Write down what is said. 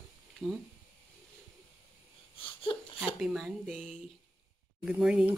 Hmm? Happy Monday. Good morning.